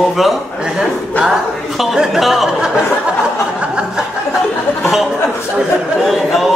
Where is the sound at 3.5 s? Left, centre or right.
Centre.